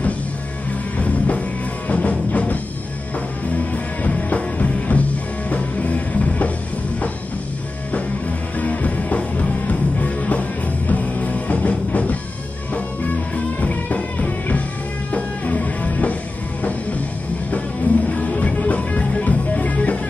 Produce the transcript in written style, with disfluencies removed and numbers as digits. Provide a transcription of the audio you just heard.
(no speech)